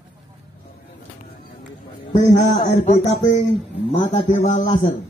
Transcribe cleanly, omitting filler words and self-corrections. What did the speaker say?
PHRBKP Mata Dewa Laser.